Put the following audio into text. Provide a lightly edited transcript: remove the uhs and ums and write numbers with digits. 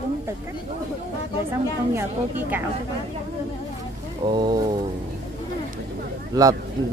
Cũng tự cắt. Rồi xong con nhờ cô kia cạo cho con. Ồ. Là.